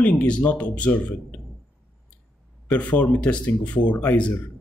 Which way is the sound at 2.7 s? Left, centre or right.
Centre.